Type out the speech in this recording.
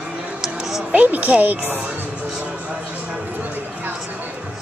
Baby cakes.